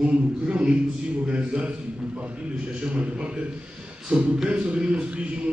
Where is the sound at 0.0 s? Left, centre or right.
Right.